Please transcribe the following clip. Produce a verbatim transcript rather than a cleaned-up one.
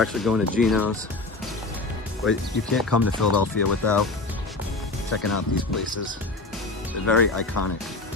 Actually going to Geno's, but you can't come to Philadelphia without checking out these places. They're very iconic.